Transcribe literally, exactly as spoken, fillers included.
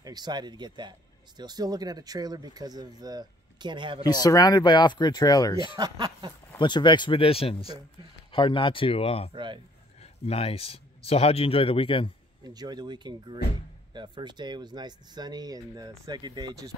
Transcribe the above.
Excited to get that. Still, still looking at a trailer because of the can't have it all. He's surrounded by off-grid trailers. Yeah. Bunch of expeditions. Hard not to, huh? Right. Nice. So how'd you enjoy the weekend? Enjoyed the weekend great. The first day was nice and sunny, and the second day just